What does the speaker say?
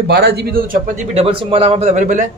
12 GB 256 GB double SIM वाला हमारे पास available है।